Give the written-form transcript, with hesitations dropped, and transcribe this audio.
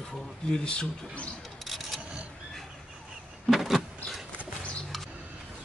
ليل السود.